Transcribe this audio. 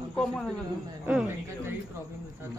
Common. तांकां तेय problem जाता.